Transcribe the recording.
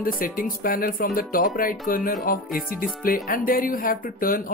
The settings panel from the top right corner of AC display, and there you have to turn